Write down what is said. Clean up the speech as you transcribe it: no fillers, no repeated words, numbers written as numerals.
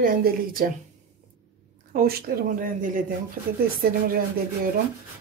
Rendeleyeceğim. Havuçlarımı rendeledim. Patateslerimi rendeliyorum.